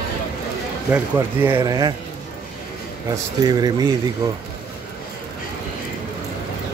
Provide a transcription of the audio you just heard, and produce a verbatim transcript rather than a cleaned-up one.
Bel quartiere, eh? Trastevere mitico.